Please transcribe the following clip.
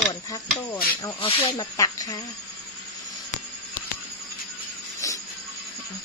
อน พักก่อน เอาถ้วยมาตักค่ะ